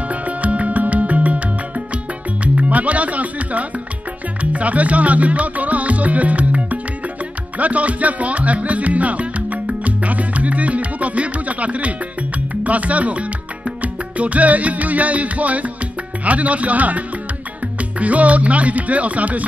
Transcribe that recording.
My brothers and sisters, salvation has been brought to us so greatly. Let us therefore embrace it now, as it is written in the book of Hebrews chapter 3, verse 7. Today, if you hear his voice, harden not your heart. Behold, now is the day of salvation.